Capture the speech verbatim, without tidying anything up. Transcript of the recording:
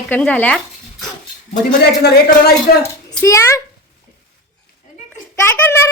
ऐकन झाल्या. मध्ये मध्ये ऐकून झालं, एक ऐक. सिया, काय करणार?